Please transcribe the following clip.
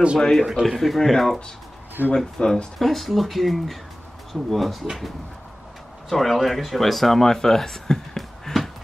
A way of figuring out who went first. Best looking to worst looking. Sorry, Ollie, I guess you're Wait, so am I first?